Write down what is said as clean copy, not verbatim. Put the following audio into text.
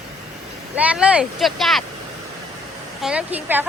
แล่นเลย จวดจาด ให้น้ำขิงไปเอา